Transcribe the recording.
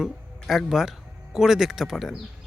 একবার করে দেখতে পারেন।